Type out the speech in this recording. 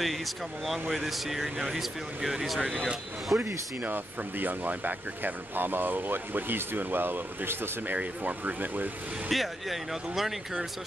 He's come a long way this year. You know, he's feeling good. He's ready to go. What have you seen from the young linebacker, Kevin Palmo, what he's doing well, what there's still some area for improvement with? Yeah, you know, the learning curve, especially.